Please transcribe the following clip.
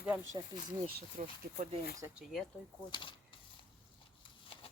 Йдемо ще пізніше трошки подивимося, чи є той котик.